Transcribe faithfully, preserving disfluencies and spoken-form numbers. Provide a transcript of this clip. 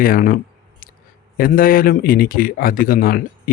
എന്തായാലും എനിക്ക് അധിക നാൾ.